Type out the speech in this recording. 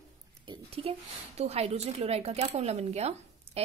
ठीक है, तो हाइड्रोजन क्लोराइड का क्या फॉर्मूला बन गया?